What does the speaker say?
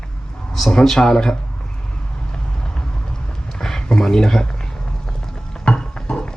2 ช้อนชานะครับ ประมาณนี้นะครับ